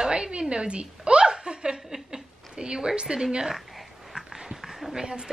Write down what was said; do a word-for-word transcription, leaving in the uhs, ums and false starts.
Why are you being nosy? Oh! So you were sitting up. Mommy has to.